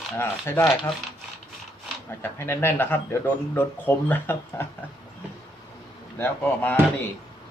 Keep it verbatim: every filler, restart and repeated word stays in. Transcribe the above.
อ่าใช้ได้ครับ จับให้แน่นๆนะครับ เดี๋ยวโดนโดนคมนะครับ แล้วก็มานี่